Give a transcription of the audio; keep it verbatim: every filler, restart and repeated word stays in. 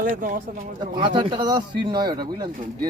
পাঁচ হাজার টাকা দেওয়ার সিট নয় ওটা, বুঝলেন তো?